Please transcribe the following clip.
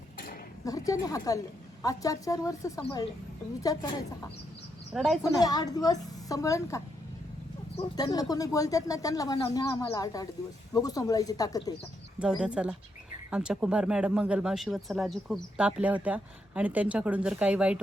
घरच्यांनी हाकाललं. आज 4-4 वर्ष सांभाळलं, पण विचार करायचा हा. कोणी रडायचं नाही. 8 दिवस सांभाळन का त्यांना? कोणी बोलतात ना, त्यांना म्हणा न्या आम्हाला 8-8 दिवस, बघू सांभाळायची ताकद आहे का. जाऊ द्या, चला. आमच्या कुंभार मॅडम, मंगलमावशी, वत्सलाजी खूप तापल्या होत्या आणि त्यांच्याकडून जर काही वाईट.